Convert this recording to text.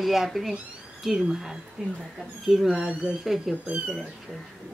ल्याए पनि तिन भाग गर्छ, त्यो पैसा राख्छ।